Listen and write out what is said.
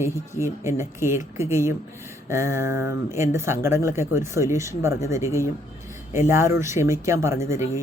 സ്നേഹിക്കുകയും എന്നെ കേൾക്കുകയും എന്റെ സങ്കടങ്ങൾക്കൊക്കെ ഒരു സൊല്യൂഷൻ പറഞ്ഞു തരികയും എല്ലാവരോടും ക്ഷമിക്കാൻ പറഞ്ഞു തരികയും.